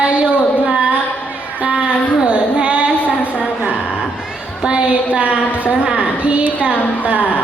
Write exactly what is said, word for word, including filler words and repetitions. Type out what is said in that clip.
หยุดพักการเผยแพร่ศาสนา ไปตามสถานที่ต่างๆ